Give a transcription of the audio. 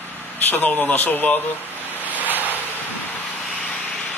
Шановна наша влада.